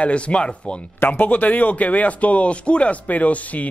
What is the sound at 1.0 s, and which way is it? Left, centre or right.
Speech, left.